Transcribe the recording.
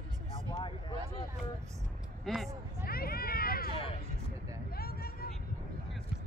Out wide, Kat.